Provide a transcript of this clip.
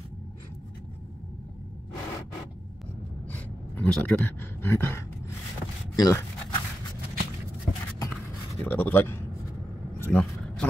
I'm gonna stop dripping. All right. You know, here's what that book looks like. So you know.